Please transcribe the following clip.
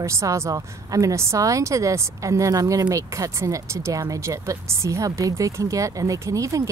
Sawzall. I'm going to saw into this, and then I'm going to make cuts in it to damage it. But see how big they can get? And they can even